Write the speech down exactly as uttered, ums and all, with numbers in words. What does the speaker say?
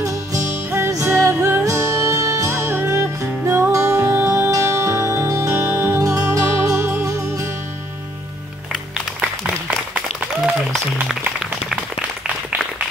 Has ever known. Thank you so much.